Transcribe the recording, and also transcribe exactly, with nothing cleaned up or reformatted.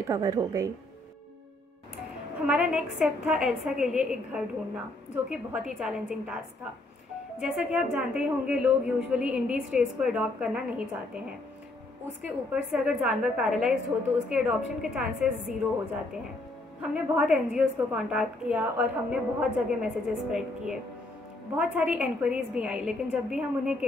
Recover हो गई। हमारा नेक्स्ट स्टेप था एल्सा के लिए एक घर ढूंढना, जो कि बहुत ही चैलेंजिंग टास्क था। जैसा कि आप जानते ही होंगे, लोग यूजुअली इंडी स्ट्रेस को अडॉप्ट करना नहीं चाहते हैं। उसके ऊपर से अगर जानवर पैरालाइज्ड हो तो उसके अडॉप्शन के चांसेस ज़ीरो हो जाते हैं। हमने बहुत एन जी ओज़ को कांटेक्ट किया और हमने बहुत जगह मैसेजेस स्प्रेड किए। बहुत सारी इंक्वायरीज़ भी आई, लेकिन जब भी हम उन्हें।